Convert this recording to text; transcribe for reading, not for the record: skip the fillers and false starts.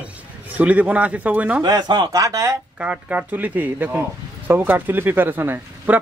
ଚୁଲି ଥି ବନା ଆସି ସବୁ ଇନ? ବେଶ, ହଁ, କାଠ ହେ। କାଠ ଚୁଲି ଥି, ଦେଖୁନ୍। ହଁ। ସବୁ କାଠ ଚୁଲି ପ୍ରିପାରେସନ ହେ। ପୁରା।